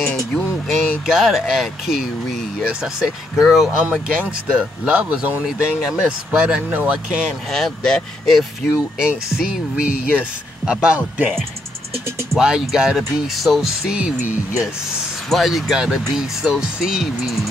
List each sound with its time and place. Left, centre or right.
0.7 s speech: centre
3.3 s speech: centre
7.5 s speech: centre
8.7 s speech: centre
12.4 s speech: centre
15.2 s speech: centre